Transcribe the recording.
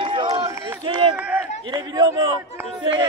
Hüseyin girebiliyor mu? Hüseyin.